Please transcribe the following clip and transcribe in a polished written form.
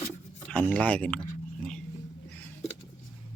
หันลายขึ้นครับนี่